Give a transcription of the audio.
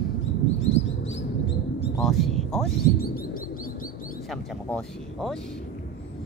ゴシゴシ。シャムちゃんもゴシゴシ。